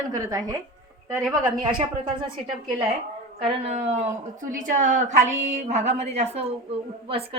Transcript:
करत आहे. तर हे बघा, मी अशा प्रकारचा सेटअप केला आहे, कारण चुलीच्या खाली भागामध्ये जास्त उठबस.